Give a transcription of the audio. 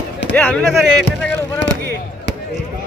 हे हलू नका रे, एका जागेला उभं राहा की.